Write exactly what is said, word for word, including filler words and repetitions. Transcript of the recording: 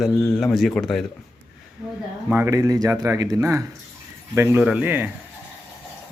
ಎಲ್ಲ ಮಜ್ಜಿಗೆ ಕೊಡ್ತಾಯಿದ್ರು. ಹೌದಾ? ಮಾಗಡಿಯಲ್ಲಿ ಜಾತ್ರೆ ಆಗಿದ್ದನ್ನ ಬೆಂಗಳೂರಲ್ಲಿ.